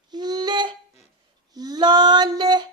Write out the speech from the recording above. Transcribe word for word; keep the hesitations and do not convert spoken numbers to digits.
Le, lale.